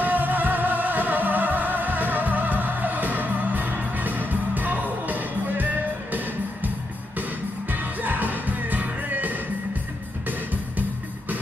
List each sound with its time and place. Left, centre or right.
0.0 s music: right
7.7 s music: right